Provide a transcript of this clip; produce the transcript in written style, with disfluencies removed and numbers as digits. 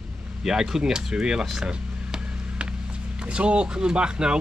Yeah, I couldn't get through here last time. It's all coming back now.